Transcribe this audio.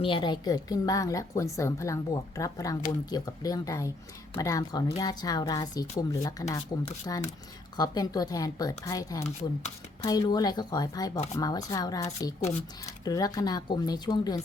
มีอะไรเกิดขึ้นบ้าง และควรเสริมพลังบวกรับพลังบุญเกี่ยวกับเรื่องใด มาดามขออนุญาตชาวราศีกุมหรือลัคนากุมทุกท่าน ขอเป็นตัวแทนเปิดไพ่แทนคุณ ไพ่รู้อะไรก็ขอให้ไพ่บอกออกมาว่าชาวราศีกุม หรือลัคนากุมในช่วงเดือน